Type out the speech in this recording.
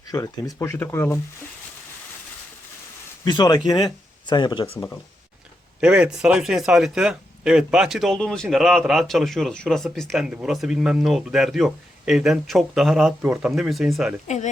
Şöyle temiz poşete koyalım. Bir sonrakini sen yapacaksın bakalım. Evet, sıra Hüseyin Salih'te. Evet, bahçede olduğumuz için de rahat rahat çalışıyoruz. Şurası pislendi, burası bilmem ne oldu derdi yok. Evden çok daha rahat bir ortam değil mi Hüseyin Salih? Evet.